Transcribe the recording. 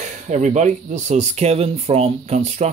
Everybody, this is Kevin from Construct.